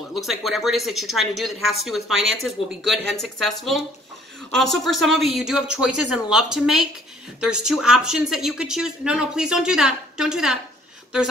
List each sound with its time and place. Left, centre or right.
0.1 s speech: centre